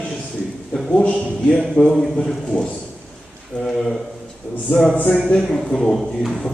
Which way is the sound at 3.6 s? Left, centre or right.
Centre.